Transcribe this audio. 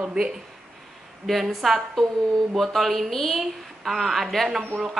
LB. Dan satu botol ini ada 60